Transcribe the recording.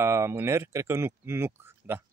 Mâner, cred că Nuc, da.